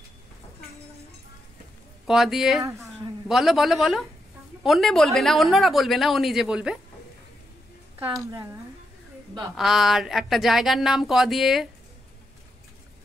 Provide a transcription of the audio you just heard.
ক দিয়ে বলো, বলো, বলো। অন্য বলবে না, অন্যরা বলবে না, ও নিজে বলবে। কামরাঙা। আর একটা জায়গার নাম ক দিয়ে।